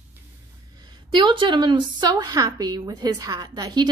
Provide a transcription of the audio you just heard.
The old gentleman was so happy with his hat that he did